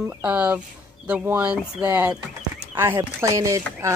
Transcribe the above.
Of the ones that I have planted.